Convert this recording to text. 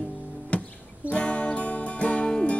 Huwag kang